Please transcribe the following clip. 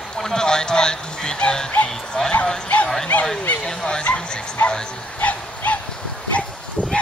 Und bereithalten bitte die 32, 33, 34 und 36.